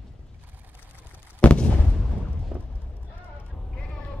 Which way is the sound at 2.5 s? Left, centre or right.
Right.